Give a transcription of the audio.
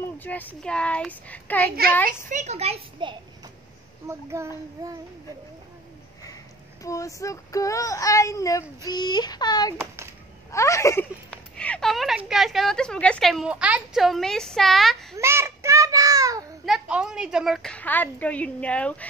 Dress, guys. Kay guys, Sexy ko, guys, de. Maganda. Puso ko ay nabihag. Ay! Amo na, guys, kanotice mo, guys, kay muadto mi sa Mercado! Not only the mercado.